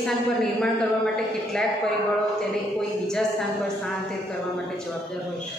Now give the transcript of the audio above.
સ્થાન પર નિર્માણ કરવા માટે કેટલાક પરિબળો તેને કોઈ બીજા સ્થાન પર સ્થળાંતરિત કરવા માટે જવાબદાર હોય.